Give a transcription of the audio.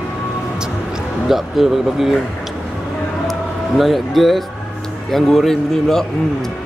Sedap tu pagi-pagi. Naik gas yang goreng ni pula.